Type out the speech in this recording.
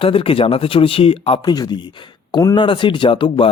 আপনাদেরকে জানাতে চলেছি, আপনি যদি কন্যা রাশির জাতক বা